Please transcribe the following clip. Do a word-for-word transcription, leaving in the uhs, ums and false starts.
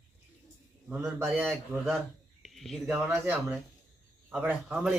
મનોજ બારિયા એક જોરદાર ગીત ગાવાના છે. હમણે આપણે સાંભળીએ.